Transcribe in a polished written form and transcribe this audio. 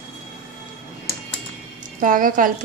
బాగా కలుపు.